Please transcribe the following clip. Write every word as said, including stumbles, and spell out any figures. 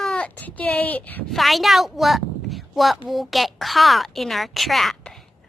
Today find out what what will get caught in our trap.